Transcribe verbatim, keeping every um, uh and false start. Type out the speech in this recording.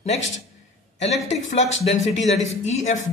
Next, electric flux density, that is E F.